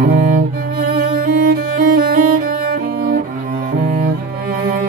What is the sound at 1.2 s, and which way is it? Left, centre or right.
Music, right.